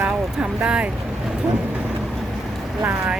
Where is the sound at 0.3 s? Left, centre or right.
Centre.